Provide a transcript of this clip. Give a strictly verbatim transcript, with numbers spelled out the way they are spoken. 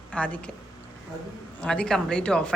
ആദിക്ക് ആദ്യം complete of.